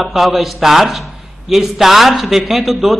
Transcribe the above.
आपका होगा स्टार्च। ये स्टार्च देखें तो दो